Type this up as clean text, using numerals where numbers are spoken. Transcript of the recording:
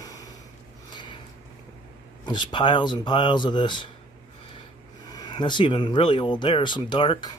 There's piles and piles of this. That's even really old there. Some dark.